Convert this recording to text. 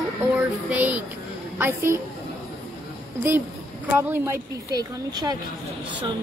Or fake? I think they probably might be fake. Let me check some.